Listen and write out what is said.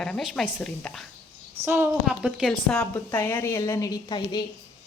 ರಮೇಶ್ ಮೈಸೂರಿಂದ. ಸೊ ಹಬ್ಬದ ಕೆಲಸ, ಹಬ್ಬದ ತಯಾರಿ ಎಲ್ಲ ನಡೀತಾ ಇದೆ.